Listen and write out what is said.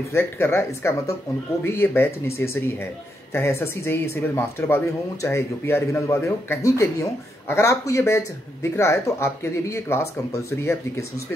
Reflect कर रहा है, इसका मतलब उनको भी ये बैच नेसेसरी है। चाहे SSC JE civil master वाले हों, चाहे UPRVUNL वाले हों, कहीं के भी हों, अगर आपको ये बैच दिख रहा है तो आपके लिए भी ये क्लास कंपलसरी है एप्लीकेशंस पे।